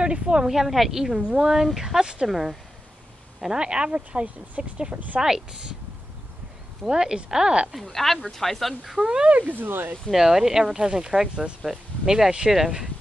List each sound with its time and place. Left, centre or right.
0.0 s speech: centre
0.5 s a woman's voice: centre; by 5.2 s right
5.2 s speech: centre
6.9 s speech: centre
7.8 s a woman's voice: centre
9.0 s speech: right
9.5 s speech: right
10.1 s speech: centre